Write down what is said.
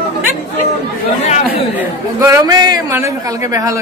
গরমে মানুষ কালকে বেহাল।